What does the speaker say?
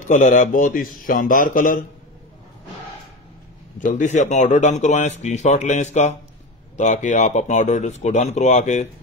Colour है, बहुत ही शानदार कलर। जल्दी से अपना ऑर्डर डन करवाएं, स्क्रीनशॉट लें इसका, ताकि आप अपना ऑर्डर इसको डन करवा के।